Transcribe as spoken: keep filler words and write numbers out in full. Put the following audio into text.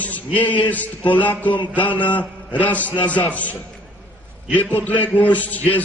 Nie jest Polakom dana raz na zawsze. Niepodległość jest.